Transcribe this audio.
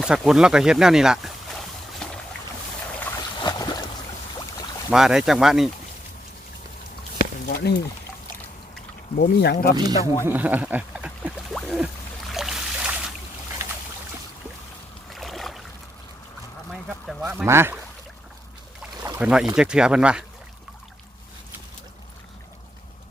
สกุลเราก็เฮ็ดแนวนี้ล่ะ ว่าได้จังหวะนี้ จังหวะนี้ บ่มีหยังครับมีแต่หอย ไหมครับจังหวะไหม มา เพิ่นว่าอีกจักเทื่อเพิ่นว่า